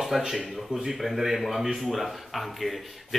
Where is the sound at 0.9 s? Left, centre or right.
Centre.